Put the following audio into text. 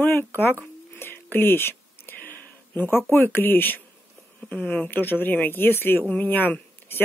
Как клещ. Ну какой клещ? В то же время, если у меня вся